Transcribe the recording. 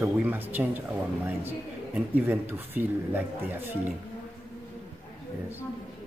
So we must change our minds and even to feel like they are feeling. Yes.